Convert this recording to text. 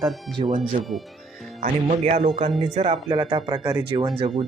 जीवन जगू. आणि मग या लोकांनी जर आपल्याला त्या प्रकारे जीवन जगू.